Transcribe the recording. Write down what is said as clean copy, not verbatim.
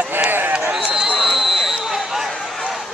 Yeah.